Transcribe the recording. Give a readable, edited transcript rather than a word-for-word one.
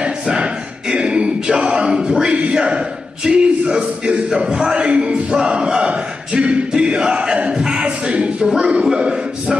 In John 3, Jesus is departing from Judea and passing through.